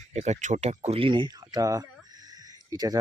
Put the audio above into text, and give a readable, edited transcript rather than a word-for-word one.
एका छोट्या कुर्लीने. आता इथे आता.